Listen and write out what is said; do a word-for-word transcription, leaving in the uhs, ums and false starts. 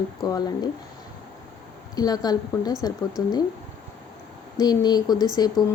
కలుపుకోవాలండి. ఇలా కలుపుకుంటే సరిపోతుంది. దీన్ని కొద్దిసేపు.